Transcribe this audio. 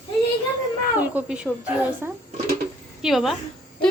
ফুলকপি সবজি আছে। কি বাবা? তুই?